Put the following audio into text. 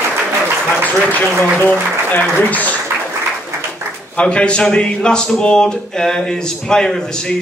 Thanks, Rich, and well done, Reece. Okay, so the last award is Player of the Season.